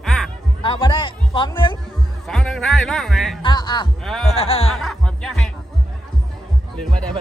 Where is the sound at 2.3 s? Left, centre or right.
Centre.